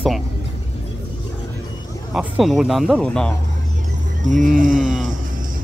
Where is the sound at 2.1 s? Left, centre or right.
Centre.